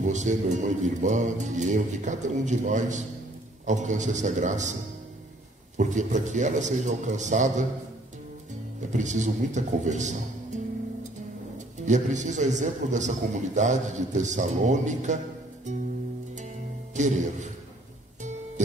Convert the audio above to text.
Você, meu irmão e minha irmã, que eu, que cada um de nós alcance essa graça, porque para que ela seja alcançada, é preciso muita conversão. E é preciso, a exemplo dessa comunidade de Tessalônica, querer.